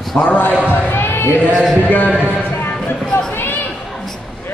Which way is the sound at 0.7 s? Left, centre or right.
Left.